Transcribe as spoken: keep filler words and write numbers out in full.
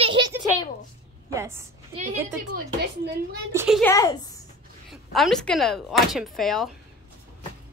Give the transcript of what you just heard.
It hit the table. Yes. Did it hit the table like this and then land? Yes. I'm just gonna watch him fail.